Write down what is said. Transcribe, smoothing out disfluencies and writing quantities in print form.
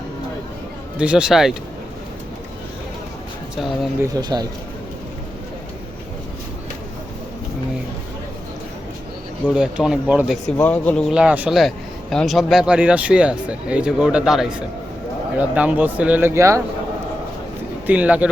260। আচ্ছা, দাম 260। গরু একটা অনেক বড় দেখছি। বড় গরুগুলো আসলে এখন সব ব্যাপারীরা শুয়ে আছে। এই যে গরুটা দাঁড়াইছে, এটার দাম বলছিল হলো গিয়া 3 লাখের।